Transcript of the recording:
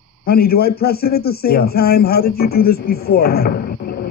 Honey, do I press it at the same time? How did you do this before, honey?